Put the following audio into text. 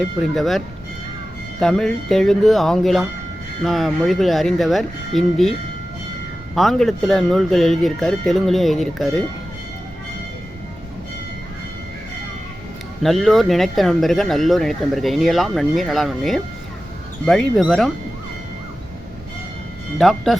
புரிந்தவர். தமிழ், தெலுங்கு, ஆங்கிலம் மொழிகள் அறிந்தவர். இந்தி, ஆங்கிலத்தில் நூல்கள் எழுதியிருக்காரு, தெலுங்குலையும் எழுதியிருக்காரு. நல்லோர் நினைத்த நண்பர்கள், நல்லோர் நினைத்த நண்பர்கள், இனியெல்லாம் நன்மை, நல்லா நன்மை. வழி விவரம் டாக்டர்.